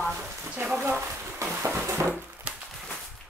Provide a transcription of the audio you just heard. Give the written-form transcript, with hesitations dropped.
Cioè proprio.